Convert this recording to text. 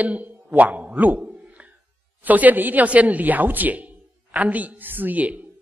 网路。首先，你一定要先了解安利事业。